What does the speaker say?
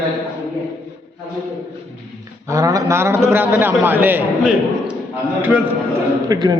നാറാണത്ത് ഭ്രാന്തന്റെ അമ്മ അല്ലേ? അല്ലേ? 12 pregnant.